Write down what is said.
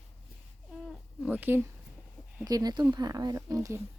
บ่กินบ่กินในตุ้มผ้าไว้ดอกมันกิน